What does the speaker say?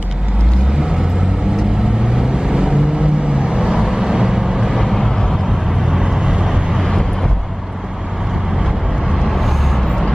(no speech)